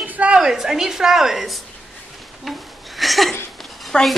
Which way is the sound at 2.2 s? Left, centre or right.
Centre.